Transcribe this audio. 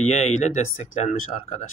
Y ile desteklenmiş arkadaşlar.